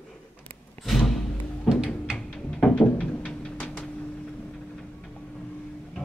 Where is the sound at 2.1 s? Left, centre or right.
Centre.